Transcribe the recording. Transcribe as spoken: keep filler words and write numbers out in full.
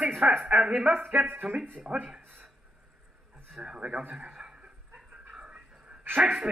Things first, uh, we must get to meet the audience. That's uh, we got to Shakespeare.